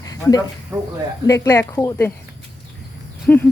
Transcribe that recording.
มันรถพลุเลยอะ เด็กแหลกคู่ติ